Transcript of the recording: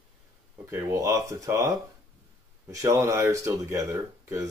Okay, well, off the top, Michelle and I are still together because